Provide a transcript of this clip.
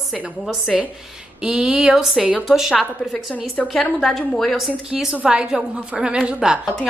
Você, não com você. E eu sei, eu tô chata, perfeccionista, eu quero mudar de humor e eu sinto que isso vai, de alguma forma, me ajudar. Tem